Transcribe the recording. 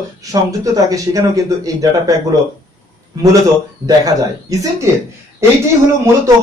সংযুক্ত থাকে, সেখানেও কিন্তু এই ডাটা প্যাকগুলো মূলত দেখা যায়, ইজন্ট it? এইটি হলো মূলত।